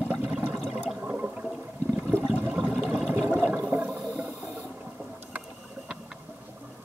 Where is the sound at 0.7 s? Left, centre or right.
Centre.